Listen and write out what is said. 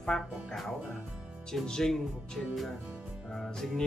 Pháp quảng cáo là trên Zing hoặc trên Zing.